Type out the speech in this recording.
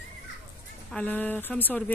على 45.